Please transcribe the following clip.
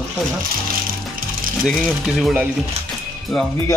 देखेंगे किसी को डाल के। क्या।